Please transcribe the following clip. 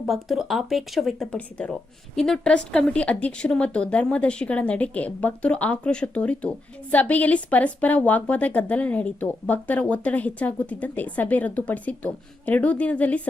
ಭಕ್ತರು ಆಪೇಕ್ಷೆ ವ್ಯಕ್ತಪಡಿಸಿದರು. ಇನ್ನು ಟ್ರಸ್ಟ್ ಕಮಿಟಿ ಅಧ್ಯಕ್ಷರು ಮತ್ತು ಧರ್ಮದರ್ಶಿಗಳ ನಡೆಗೆ ಭಕ್ತರು ಆಕ್ರೋಶ ತೋರಿತು. ಸಭೆಯಲ್ಲಿ ಪರಸ್ಪರ ವಾಗ್ವಾದ ಗದ್ದಲ ನಡೆಯಿತು. ಭಕ್ತರ ಒತ್ತಡ ಹೆಚ್ಚಾಗುತ್ತಿದ್ದಂತೆ ಸಭೆ ರದ್ದುಪಡಿಸಿದ್ದು, 2 ದಿನದಲ್ಲಿ.